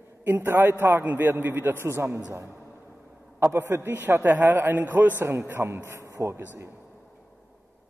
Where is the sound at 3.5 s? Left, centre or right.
Right.